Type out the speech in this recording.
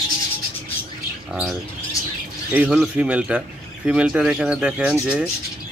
আর এই হলো ফিমেলটা। ফিমেলটার এখানে দেখেন যে